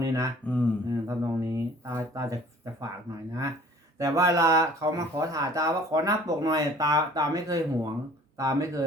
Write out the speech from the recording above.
นี้นะ อืม ทำนองนี้ตาจะฝากหน่อยนะ แต่ว่าเวลาเขามาขอถ่ายตาว่าขอหน้าปกหน่อยตาไม่เคยหวง ตาไม่เคย